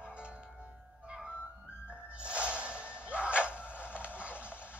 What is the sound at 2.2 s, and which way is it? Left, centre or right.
Music, right.